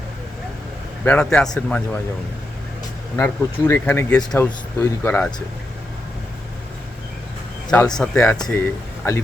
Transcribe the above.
বেড়াতে আসেন মাঝে মাঝে উনি। ওনার প্রচুর এখানে গেস্ট হাউস তৈরি করা আছে, চালসাতে আছে, আলি।